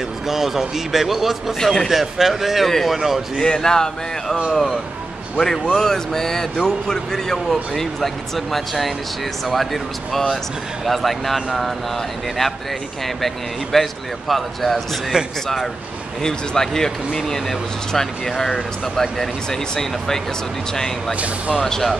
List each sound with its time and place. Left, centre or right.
0.3 s a man's voice: centre
1.6 s speech: centre
1.9 s a man's voice: centre
3.3 s speech: centre
5.4 s speech: centre
13.0 s speech: centre
15.1 s speech: right
16.2 s speech: centre
21.6 s speech: centre